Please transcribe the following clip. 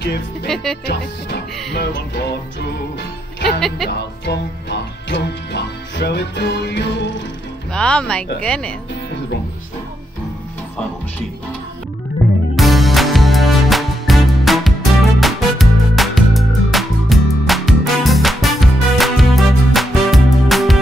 Give me just a moment or two, and I'll thumpa, plumpa, show it to you. Oh my goodness. What is wrong with this thing? Final machine.